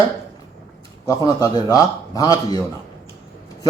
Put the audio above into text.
কখনো তাদের রাগ ভাঙাতে যেও না।